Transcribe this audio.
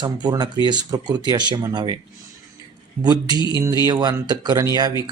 संपूर्ण क्रियेस प्रकृती असे म्हणावे. बुद्धी, इंद्रिय व अंतःकरण या.